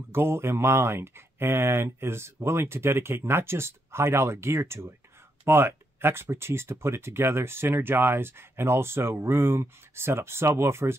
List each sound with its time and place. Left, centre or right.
0.1 s speech: right